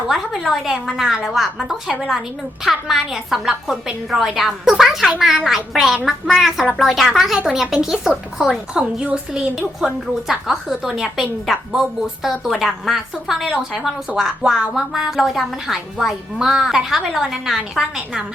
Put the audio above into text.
แต่ว่าถ้าเป็นรอยแดงมานานแล้วอะมันต้องใช้เวลานิดนึง ถัดมาเนี่ยสำหรับคนเป็นรอยดำ คือฟางใช้มาหลายแบรนด์มากๆสำหรับรอยดำฟางให้ตัวเนี้ยเป็นที่สุดทุกคน ของ Eucerin ที่ทุกคนรู้จักก็คือตัวเนี้ยเป็น Double Booster ตัวดังมาก ซึ่งฟางได้ลองใช้ฟางรู้สึกว่า ว้าวมากๆ รอยดำมันหายไวมาก แต่ถ้าเป็นรอยนานๆเนี่ยฟางแนะนำ